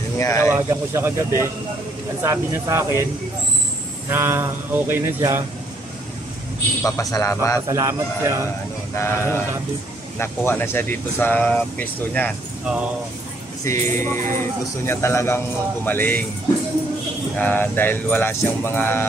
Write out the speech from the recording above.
Yun nga eh. Tinawagan ko siya kagabi. Ang sabi niya sa akin na okay na siya. Papasalamat. Papasalamat siya. Ano, na Ayun, sabi. Nakuha na siya dito sa pisto niya. Oo. Kasi gusto niya talagang gumaling. Dahil wala siyang mga